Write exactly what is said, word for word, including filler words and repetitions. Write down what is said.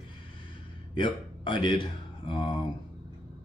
Yep, I did. Um,